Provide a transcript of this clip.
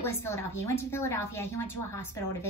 Was Philadelphia. He went to Philadelphia. He went to a hospital to